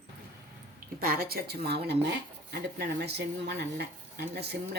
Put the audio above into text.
இப்போ அரைச்சி வச்ச மாவை நம்ம அடுப்பில் நம்ம சிம்மாக நல்லா நல்லா சிம்மில்.